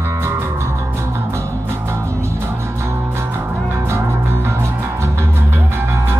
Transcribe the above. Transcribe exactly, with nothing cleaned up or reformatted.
(no speech)